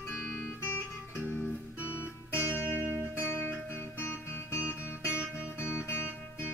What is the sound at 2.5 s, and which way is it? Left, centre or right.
Music, left.